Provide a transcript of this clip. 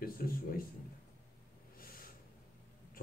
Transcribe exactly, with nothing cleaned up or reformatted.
쓸 수가 있습니다.